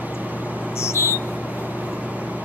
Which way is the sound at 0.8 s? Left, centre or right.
Left.